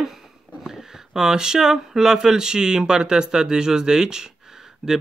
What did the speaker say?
Așa, la fel și în partea asta de jos de aici, de